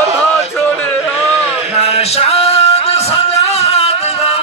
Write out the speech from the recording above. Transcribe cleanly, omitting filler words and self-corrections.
لا چھوڑے ہا۔ ناشاد سجاد دا